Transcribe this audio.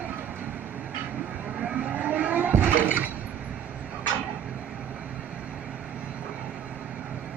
(no speech)